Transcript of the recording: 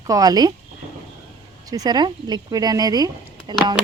కోవాలి. చూసారా లిక్విడ్ అనేది ఎలా ఉంది.